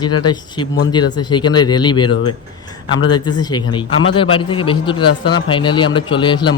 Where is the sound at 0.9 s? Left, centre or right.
Centre.